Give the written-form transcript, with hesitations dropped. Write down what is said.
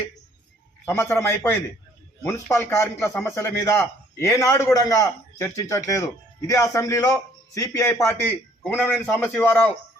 సంవత్సరం అయిపోయింది. మున్సిపల్ కార్మికుల సమస్యల మీద ఏనాడు కూడా చర్చించట్లేదు. ఇదే అసెంబ్లీలో సిపిఐ పార్టీ కూనంనేని సాంబశివారావు.